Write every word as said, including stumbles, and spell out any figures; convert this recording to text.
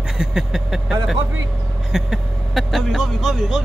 هذا coffee. Coffee coffee coffee.